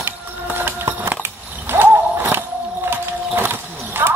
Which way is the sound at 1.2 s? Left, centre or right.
Right.